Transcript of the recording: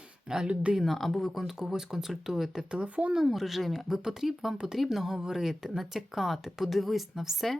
людина або ви когось консультуєте в телефонному режимі, вам потрібно говорити, натякати, подивись на все.